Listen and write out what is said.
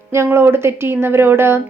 ഞങ്ങളോട് തെറ്റ് ചെയ്യുന്നവരോട്.